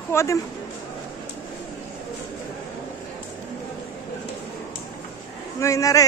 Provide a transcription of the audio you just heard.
Ходимо. Ну і нарешті.